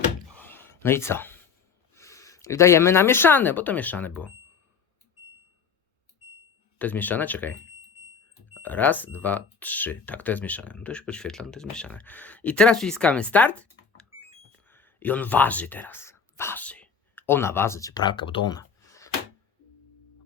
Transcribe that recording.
No i co? I dajemy na mieszane, bo to mieszane było. To jest mieszane? Czekaj. Raz, dwa, trzy. Tak, to jest mieszane. No to już podświetlam, to jest mieszane. I teraz przyciskamy start. I on waży teraz. Waży. Ona waży, czy pralka, bo to ona.